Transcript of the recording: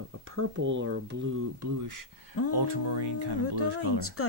A purple or a bluish, ultramarine kind of bluish color.